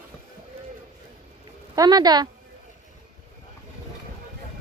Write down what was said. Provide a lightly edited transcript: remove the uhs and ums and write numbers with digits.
Tama da.